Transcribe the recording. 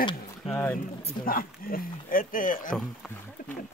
Este.